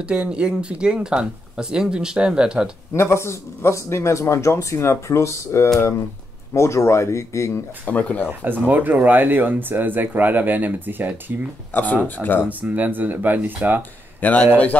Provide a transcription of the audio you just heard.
Denen irgendwie gehen kann, was irgendwie einen Stellenwert hat. Na, was nehmen wir jetzt mal an? John Cena plus Mojo Rawley gegen American Alpha. Also Mojo Rawley und Zack Ryder wären ja mit Sicherheit Team. Absolut, ja, ansonsten wären sie beide nicht da. Ja, nein, aber ich sag